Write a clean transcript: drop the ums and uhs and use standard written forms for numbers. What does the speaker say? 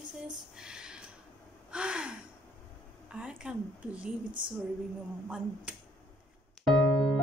I can't believe it's already been a month.